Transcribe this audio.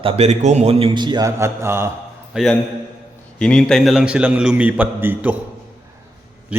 Very common yung CR at ayan, hinintay na lang silang lumipat dito.